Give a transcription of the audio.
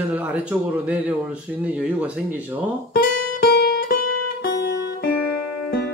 아래쪽으로 내려올 수 있는 여유가 생기죠.